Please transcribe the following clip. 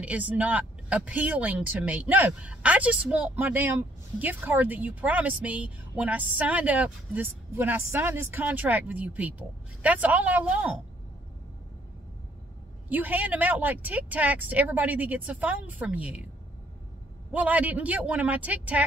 Is not appealing to me. No, I just want my damn gift card that you promised me when I signed this contract with you people. That's all I want. You hand them out like Tic Tacs to everybody that gets a phone from you. Well, I didn't get one of my Tic Tacs.